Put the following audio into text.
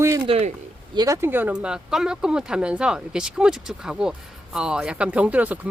고객님들 얘 같은 경우는 막 꺼뭇꺼뭇하면서 이렇게 시커먼죽죽하고 약간 병들어서.